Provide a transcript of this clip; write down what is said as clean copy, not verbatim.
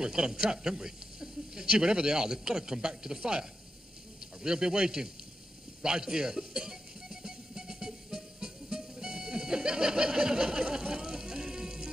We've got them trapped, haven't we? See, wherever they are, they've got to come back to the fire. And we'll be waiting. Right here.